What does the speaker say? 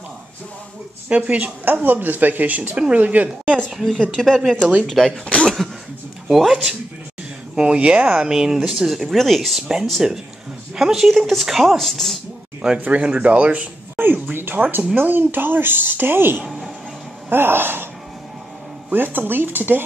You know, Peach, I've loved this vacation. It's been really good. Yeah, it's been really good. Too bad we have to leave today. What? Well, yeah, I mean, this is really expensive. How much do you think this costs? Like $300? Are you retard? It's $1 million stay. Ugh. We have to leave today.